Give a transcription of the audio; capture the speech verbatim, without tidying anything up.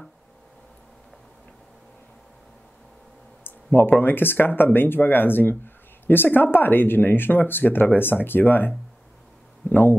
Bom, o problema é que esse carro tá bem devagarzinho. Isso aqui é uma parede, né? A gente não vai conseguir atravessar aqui, vai? Não.